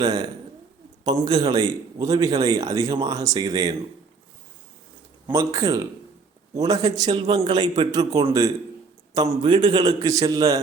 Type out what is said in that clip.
பங்குகளை, உதவிகளை அதிகமாக செய்தேன். மக்கள் உலகச் செல்வங்களை பெற்றுக்கொண்டு தம் வீடுகளுக்கு செல்ல.